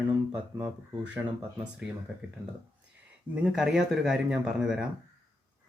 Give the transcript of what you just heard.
പത്മഭൂഷണും പത്മശ്രീയും ഒക്കെ കിട്ടേണ്ടത്. നിങ്ങൾക്കറിയാത്തൊരു കാര്യം ഞാൻ പറഞ്ഞു തരാം.